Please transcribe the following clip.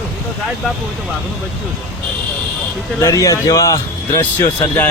તો સાહેબ બાપુ, એ તો વાઘનું બચ્ચું છે. દરિયા જેવા દ્રશ્યો સર્જાયા.